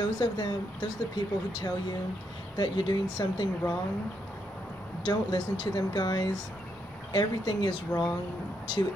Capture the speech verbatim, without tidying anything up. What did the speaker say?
Those of them, those are the people who tell you that you're doing something wrong. Don't listen to them, guys. Everything is wrong to